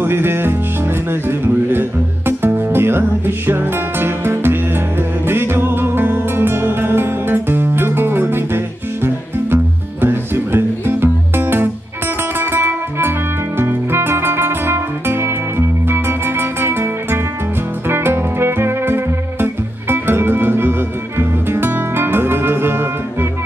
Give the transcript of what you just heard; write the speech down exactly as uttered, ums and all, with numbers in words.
Вечной на земле. Не обещайте деве юной любови вечной на земле.